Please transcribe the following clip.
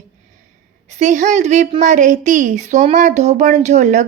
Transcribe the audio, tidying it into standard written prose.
સિંહલ દ્વીપમાં રહેતી સોમા ધોબણ જો.